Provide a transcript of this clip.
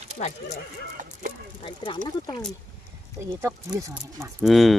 বাড়িতে যাও, বাড়িতে রান্না করতে হবে না। তো এ তো কুড়েছে অনেক মাছ।